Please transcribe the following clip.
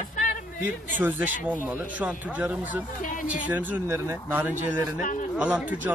Bir sözleşme olmalı. Şu an tüccarımızın, çiftçilerimizin ürünlerini, narenciyelerini alan tüccar.